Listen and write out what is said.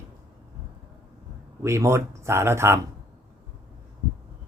วิมุตติสารธรรม